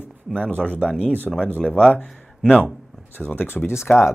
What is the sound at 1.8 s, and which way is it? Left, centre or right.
Speech, left.